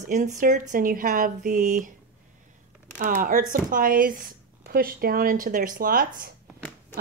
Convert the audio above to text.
Inserts, and you have the art supplies pushed down into their slots.